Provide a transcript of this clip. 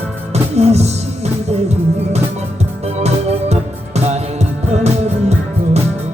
이 시대에 많은 벙어리도.